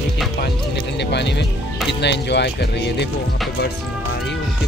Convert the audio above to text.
कि पानी, ठंडे ठंडे पानी में कितना एंजॉय कर रही है। देखो वहाँ पे बर्ड्स नहा रही है, उनके।